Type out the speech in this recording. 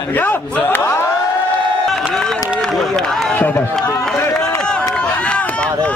शाबाश।